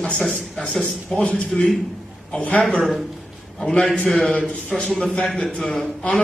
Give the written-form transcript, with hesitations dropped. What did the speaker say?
Assessed positively. However, I would like to stress on the fact that.